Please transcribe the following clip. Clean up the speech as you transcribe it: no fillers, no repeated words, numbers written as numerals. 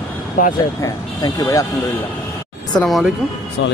5 হাজার। হ্যাঁ, thank you ভাই, আলহামদুলিল্লাহ। আসসালামু আলাইকুম।